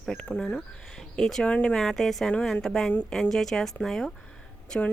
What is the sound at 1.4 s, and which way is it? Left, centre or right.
Speech, left.